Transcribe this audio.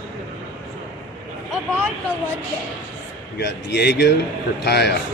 Avoid Melendez. We got Diego Cartaya.